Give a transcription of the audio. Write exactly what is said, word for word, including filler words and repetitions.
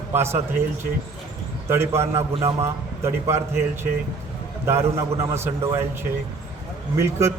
પાસા થયેલ છે. તડીપારના ગુનામાં તડીપાર થયેલ છે, દારૂના ગુનામાં સંડોવાયેલ છે, મિલકત.